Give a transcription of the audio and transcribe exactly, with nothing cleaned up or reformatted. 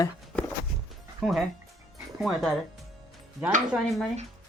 શું હે, શું હે તારે? જાણી છો આની મને.